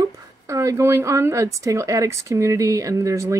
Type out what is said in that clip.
Going on. It's Tangle Addicts Community, and there's a link.